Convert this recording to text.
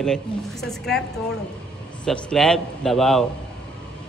Subscribe तोड़ो। Subscribe दबाओ।